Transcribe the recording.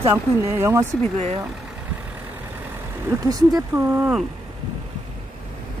않고 있네요. 영하 12도예요. 이렇게 신제품.